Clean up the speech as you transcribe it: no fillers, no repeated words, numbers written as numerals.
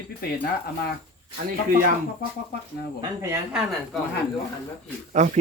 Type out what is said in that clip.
พิเศษนะเอามา อันนี้คือยำ ควักควักควักนะครับผม หันพยางข้างนั่นกล้อง มาหั่น หันมาผี เอา